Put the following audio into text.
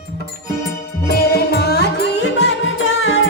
मेरे माझी बन जाओ.